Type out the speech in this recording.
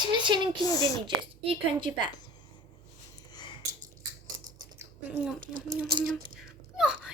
Şimdi seninkini deneyeceğiz. İlk önce ben.